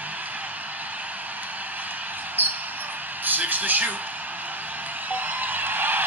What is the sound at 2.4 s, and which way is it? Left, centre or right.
Basketball bounce, right.